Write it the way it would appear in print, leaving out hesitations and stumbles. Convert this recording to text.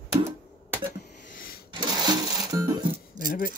Then a bit.